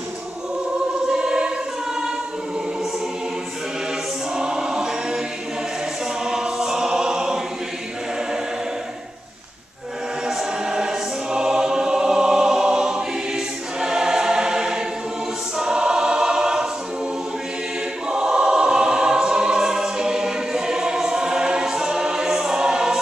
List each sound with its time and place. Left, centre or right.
1.1 s choir: centre
4.4 s choir: centre
6.2 s choir: centre
10.2 s choir: centre
18.0 s choir: centre